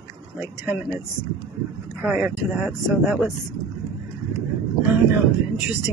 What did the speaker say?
like 10 minutes prior to that. So that was, I don't know, interesting.